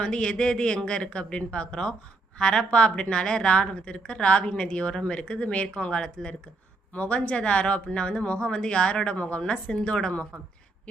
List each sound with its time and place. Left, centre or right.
0.0 s a woman's voice: centre